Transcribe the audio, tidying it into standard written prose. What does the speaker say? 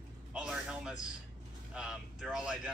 All our helmets, they're all identical.